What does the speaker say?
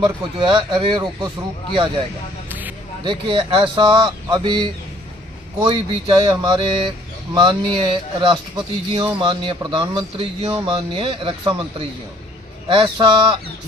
को जो है रेल रोको शुरू किया जाएगा। देखिए, ऐसा अभी कोई भी, चाहे हमारे माननीय राष्ट्रपति जी हों, माननीय प्रधानमंत्री जी हों, माननीय रक्षा मंत्री जी हों, ऐसा।